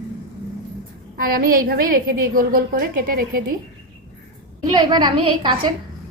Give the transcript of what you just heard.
আর আমি এইভাবেই রেখে দিই, গোল গোল করে কেটে রেখে দিই এগুলো। এবার আমি এই কাচের